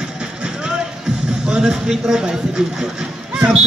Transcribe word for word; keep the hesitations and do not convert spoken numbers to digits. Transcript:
Bonus free throw by Segundo.